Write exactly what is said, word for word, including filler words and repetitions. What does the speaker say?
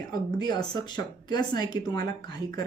अगदी असं शक्यच नाही की तुम्हाला काही.